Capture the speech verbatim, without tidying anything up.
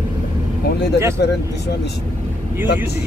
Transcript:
Only the Just- different this one is You, you,